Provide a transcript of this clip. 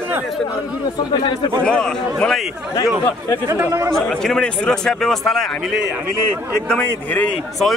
मलाई यो किनभने सुरक्षा व्यवस्थालाई हामीले एकदमै धेरै सहयोग।